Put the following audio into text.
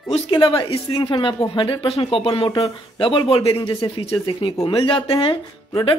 उसके अलावा इस सीलिंग फैन में आपको 100% copper motor, double ball bearing जैसे फीचर्स देखने को मिल जाते हैं। प्रोडक्ट।